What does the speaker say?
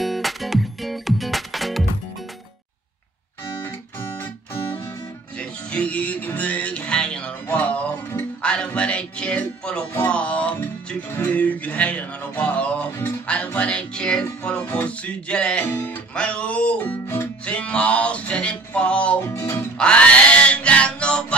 Just big hanging on the wall. I don't want a kid for the wall. Take a big hanging on the wall. I don't want a kid for the wall. My old same old said it fall. I ain't got nobody.